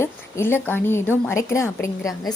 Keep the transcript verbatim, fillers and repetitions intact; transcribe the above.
இல்லைக்கா, நீ ஏதோ மறைக்கிற அப்படிங்கிறாங்க.